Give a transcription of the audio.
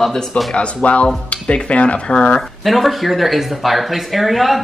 Love this book as well. Big fan of her. Then over here, there is the fireplace area.